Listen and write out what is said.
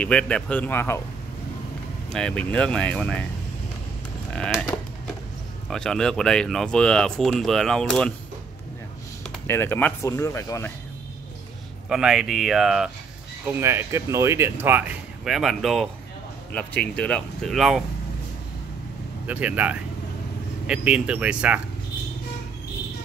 Vết đẹp hơn hoa hậu. Này bình nước này con này. Đấy. Nó cho nước vào đây, nó vừa phun vừa lau luôn. Đây là cái mắt phun nước này con này. Con này thì công nghệ kết nối điện thoại, vẽ bản đồ, lập trình tự động, tự lau, rất hiện đại. Hết pin tự về sạc.